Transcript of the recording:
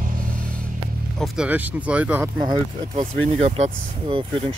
Auf der rechten Seite hat man halt etwas weniger Platz für den